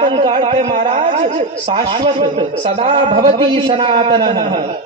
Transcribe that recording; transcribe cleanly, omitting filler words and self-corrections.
का अर्थ है महाराज शाश्वत, सदा भवती सनातन।